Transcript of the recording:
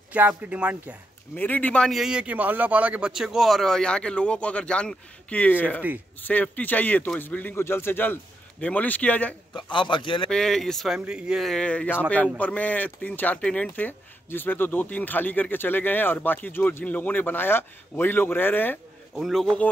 क्या आपकी डिमांड क्या है? मेरी डिमांड यही है कि मोहल्ला पाड़ा के बच्चे को और यहाँ के लोगों को अगर जान की सेफ्टी चाहिए तो इस बिल्डिंग को जल्द से जल्द डेमोलिश किया जाए। तो आप अकेले पे इस फैमिली ये यहाँ पे ऊपर में 3-4 टेनेंट थे, जिसमें तो 2-3 खाली करके चले गए हैं और बाकी जो जिन लोगों ने बनाया वही लोग रह रहे हैं। उन लोगों को।